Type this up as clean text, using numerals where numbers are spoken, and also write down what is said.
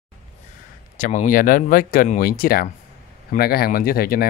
Chào mừng quý vị đến với kênh Nguyễn Chí Đạm. Hôm nay có hàng mình giới thiệu cho anh em.